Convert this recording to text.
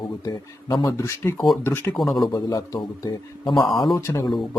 ಹೋಗುತ್ತೆ, ನಮ್ಮ ದೃಷ್ಟಿಕೋನಗಳು ಬದಲಾಗ್ತಾ ಹೋಗುತ್ತೆ, ನಮ್ಮ ಆಲೋಚನೆಗಳು.